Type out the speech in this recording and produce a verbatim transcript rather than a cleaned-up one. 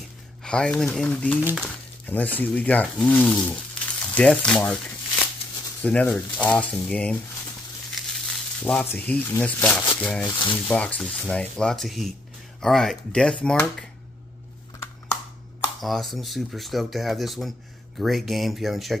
Highland M D. And let's see what we got. Ooh, Deathmark. It's another awesome game. Lots of heat in this box, guys. In these boxes tonight. Lots of heat. All right, Deathmark. Awesome. Super stoked to have this one. Great game if you haven't checked.